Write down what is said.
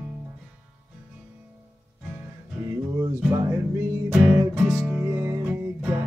He was buying me that whiskey and he got